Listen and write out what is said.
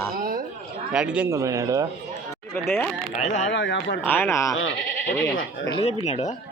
ఎక్కడికి పోయినాడు పెద్దయ్య? ఆయన ఎట్లా చెప్పినాడు?